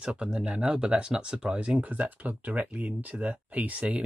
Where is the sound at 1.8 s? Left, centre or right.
Right.